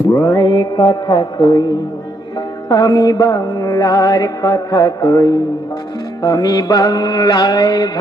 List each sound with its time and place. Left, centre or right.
0.1 s music: left
0.4 s music: left
2.7 s music: left
6.2 s mantra: left